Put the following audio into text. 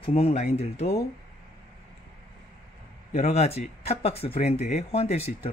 구멍 라인들도 여러가지 탑박스 브랜드에 호환될 수 있도록.